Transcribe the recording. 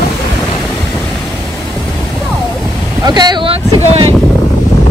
Okay, who wants to go in?